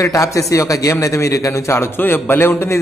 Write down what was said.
మీరు ట్యాప్ చేసి ఈ యొక్క గేమ్ అయితే మీరు ఇక్కడ నుంచి ఆడొచ్చు. భలే ఉంటుంది.